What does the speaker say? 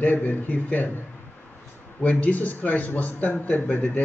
Devil, he fell. When Jesus Christ was tempted by the